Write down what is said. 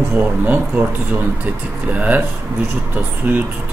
Hormon kortizonu tetikler, vücutta suyu tutar.